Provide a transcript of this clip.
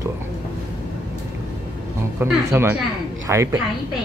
对。关闭车门，台北。